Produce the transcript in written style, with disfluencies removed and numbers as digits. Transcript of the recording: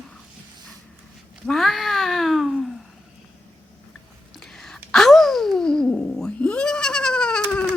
ว้าว เอ้า